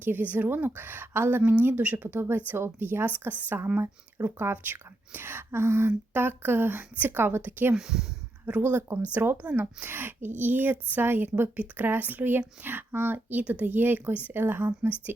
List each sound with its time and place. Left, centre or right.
0.0 s speech: right
7.8 s speech: centre
8.4 s speech: right